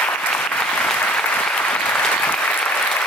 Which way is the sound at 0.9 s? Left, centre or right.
Left.